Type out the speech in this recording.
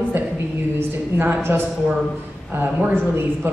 That could be used not just for mortgage relief, but